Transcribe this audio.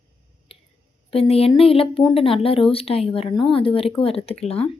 இப்போ இந்த எண்ணெயில் பூண்டு நல்லா ரோஸ்ட் ஆகி வரணும். அது வரைக்கும் வறுத்துக்கலாம்.